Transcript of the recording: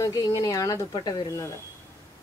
നോക്കി, ഇങ്ങനെയാണ് ദുപ്പട്ട വരുന്നത്.